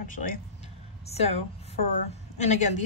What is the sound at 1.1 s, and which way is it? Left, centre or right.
Speech, centre.